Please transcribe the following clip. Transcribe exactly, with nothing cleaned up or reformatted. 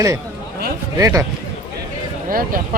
ಹೇಳಿ rate. Rate.